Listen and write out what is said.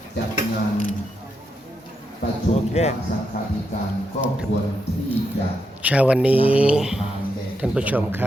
จัดงาน ประชุมพระสังฆาธิการก็ควรที่จะ เช้าวันนี้ ท่านผู้ชมคร